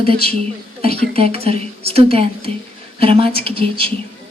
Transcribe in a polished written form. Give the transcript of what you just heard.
Викладачі, архітектори, студенти, громадські діячі.